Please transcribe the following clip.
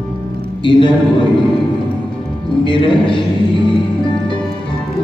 I nemoj mi reći.